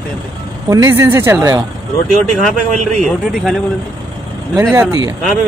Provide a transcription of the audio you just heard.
19 दिन से चल रहे हो। रोटी वोटी कहाँ पे मिल रही है? रोटी वोटी खाने को मिल जाती है। कहाँ पे?